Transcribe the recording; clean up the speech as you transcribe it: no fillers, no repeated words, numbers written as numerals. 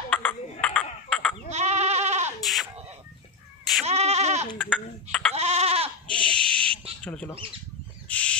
ଚଲୋ, ଚଲୋ।